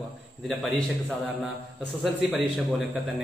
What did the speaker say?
ഇതിന്റെ പരീക്ഷയ്ക്ക് സാധാരണ SSLC പരീക്ഷ പോലെയൊക്കെ തന്നെ.